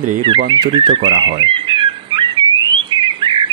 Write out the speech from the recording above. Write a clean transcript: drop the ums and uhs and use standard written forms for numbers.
রূপান্তরিত করা হয়।